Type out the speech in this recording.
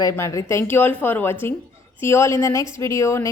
ಮಾಡಿರಿ. Thank you all for watching. See all in the next video.